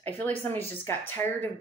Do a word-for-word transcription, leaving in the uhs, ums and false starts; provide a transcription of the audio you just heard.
I feel like somebody's just got tired of